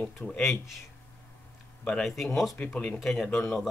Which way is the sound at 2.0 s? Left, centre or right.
Centre.